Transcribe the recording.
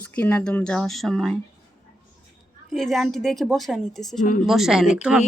কিনা দুম যাওয়ার সময়। এই যে আন্টি দেখে বসায় নিতেছে। বসায় নি তোমার।